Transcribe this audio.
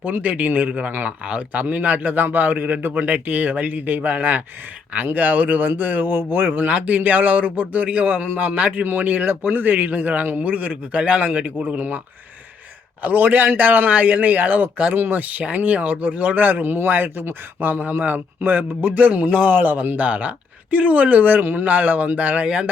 பொண்ணு தேடின்னு இருக்கிறாங்களாம். அவர் தமிழ்நாட்டில் தான்ப்பா அவருக்கு ரெண்டு பொண்டாட்டி வள்ளி தெய்வானை. அங்கே அவர் வந்து நார்த் இந்தியாவில் அவரை பொறுத்த வரைக்கும் மேட்ரிமோனியில் பொண்ணு தேடின்னு இருக்கிறாங்க. முருகருக்கு கல்யாணம் கட்டி கொடுக்கணுமா. அவர் ஓடியான்ட்டாராமா. என்ன அளவு கரும சனி. அவர் சொல்கிறாரு, 3000 புத்தர் முன்னால் வந்தாரா, திருவள்ளுவர் முன்னால் வந்தாரா? ஏன்டா?